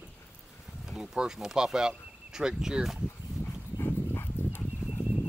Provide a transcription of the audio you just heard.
A little personal pop-out trick chair.